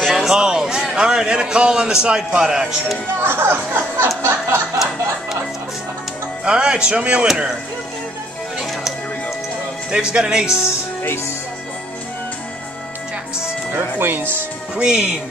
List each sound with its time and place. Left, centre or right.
0.1 s music: centre
0.4 s a sound: centre
0.9 s a man's voice: centre
3.2 s speech: right
4.2 s a sound: right
6.4 s a man's voice: right
9.8 s a man's voice: right
13.7 s speech: right
14.8 s speech: centre